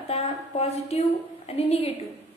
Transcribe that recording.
आता पॉझिटिव्ह आणि निगेटिव्ह.